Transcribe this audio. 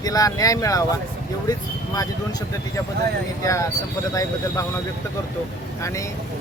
तिला न्याय मिळावा एवढीच माझे दोन शब्द तिच्याबद्दल मी त्या संपदाताईबद्दल भावना व्यक्त करतो आणि.